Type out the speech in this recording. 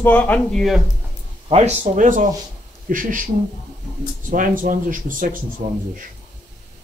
Mal an die Reichsverweser-Geschichten 22 bis 26.